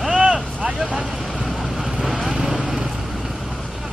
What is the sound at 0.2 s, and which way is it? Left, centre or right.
Vehicle, right.